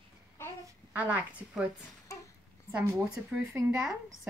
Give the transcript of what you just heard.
I like to put some waterproofing down.